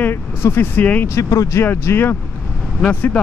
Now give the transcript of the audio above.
Suficiente para o dia a dia na cidade.